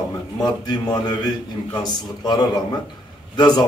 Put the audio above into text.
Maddi manevi imkansızlıklara rağmen deza.